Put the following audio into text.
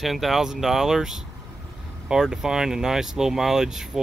$10,000. Hard to find a nice low mileage